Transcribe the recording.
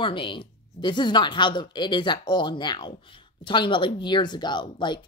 Me, this is not how it is at all now. I'm talking about like years ago. Like,